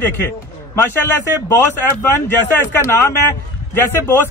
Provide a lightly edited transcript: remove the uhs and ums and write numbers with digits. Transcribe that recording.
देखिए माशाल्लाह से बॉस F1 जैसा इसका नाम है, जैसे बॉस।